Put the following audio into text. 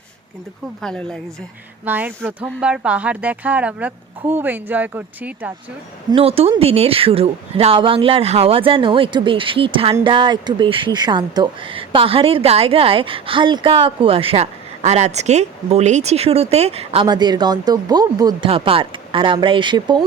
কিন্তু খুব ভালো লাগছে। মায়ের প্রথমবার পাহাড় দেখা আর আমরা খুব এনজয় করছি টাচুর। নতুন দিনের শুরু, রাবাংলার হাওয়া যেন একটু বেশি ঠান্ডা, একটু বেশি শান্ত। পাহাড়ের গায়ে গায়ে হালকা কুয়াশা। আর আজকে বলেইছি শুরুতে আমাদের গন্তব্য বুদ্ধা পার্ক, আর আমরা এসে।